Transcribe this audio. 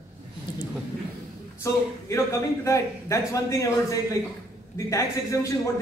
So, coming to that, that's one thing I would say, like the tax exemption, what